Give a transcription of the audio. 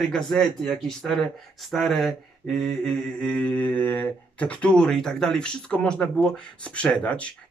Gazety, jakieś stare tektury i tak dalej. Wszystko można było sprzedać.